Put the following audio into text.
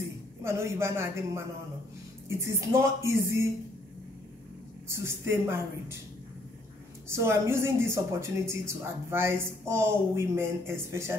Mana oyibo na-adị mma n'ọnụ. It is not easy to stay married. So I'm using this opportunity to advise all women, especially.